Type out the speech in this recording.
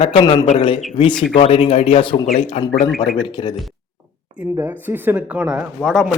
வணக்கம் நண்பர்களே, விசி gardening ideas உங்களை அன்புடன் வரவேற்கிறது. இந்த சீசனுக்கான வாடாமல்லி.